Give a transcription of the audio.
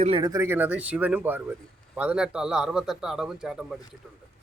എടുത്തിരിക്കുന്നത് ശിവനും പാർവതി. 18 അല്ല 68 അടവും ചേട്ടൻ പഠിച്ചിട്ടുണ്ട്.